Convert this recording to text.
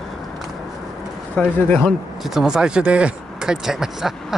最終で、本日も最終で帰っちゃいました。